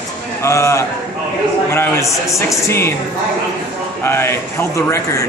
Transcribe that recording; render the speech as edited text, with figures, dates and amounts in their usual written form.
When I was 16, I held the record.